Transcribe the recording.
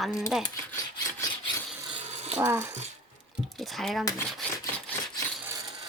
많은데 와, 이게 잘 갑니다.